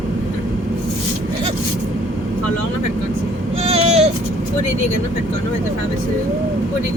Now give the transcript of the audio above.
ขอร้องน้องแพทก่อนสิ พูดดีๆกันน้องแพทก่อนน้องแพทจะพาไปซื้อ พูดดี